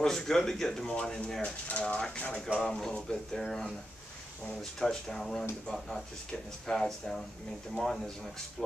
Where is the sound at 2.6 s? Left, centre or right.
Centre.